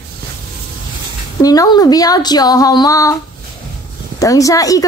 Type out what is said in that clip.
你弄得比较久好吗？等一下一个。